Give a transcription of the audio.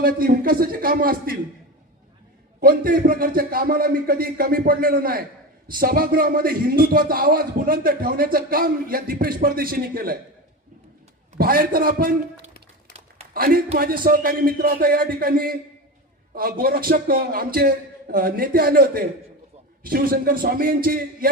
भागातली विकासाची कामं असतील, कोणत्याही प्रकारच्या कामाला मी कधी कमी पडलेलो नाही. सभागृहामध्ये हिंदुत्वाचा आवाज बुलंद ठेवण्याचं काम या दीपेश परदेशींनी केलंय. बाहेर तर आपण अनेक माझे सहकारी मित्र आता या ठिकाणी गोरक्षक आमचे नेते आले होते, शिवशंकर स्वामी यांची या.